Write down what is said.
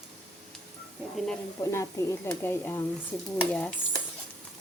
Pwede na rin po natin ilagay ang sibuyas.